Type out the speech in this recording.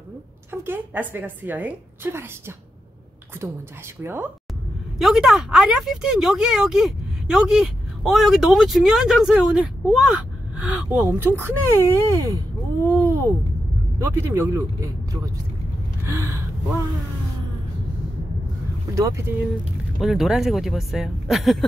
함께 라스베가스 여행 출발하시죠. 구독 먼저 하시고요. 여기다! Area 15! 여기에 여기! 여기! 여기 너무 중요한 장소예요, 오늘. 우와! 와, 엄청 크네. 오. 노아 피디님 여기로, 예, 들어가 주세요. 와. 우리 노아 피디님 오늘 노란색 옷 입었어요.